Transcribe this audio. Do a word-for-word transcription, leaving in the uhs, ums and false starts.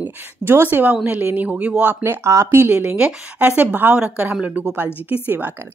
जो सेवा उन्हें लेनी होगी वो अपने आप ही ले लेंगे। ऐसे भाव रखकर हम लड्डू गोपाल जी की सेवा करते।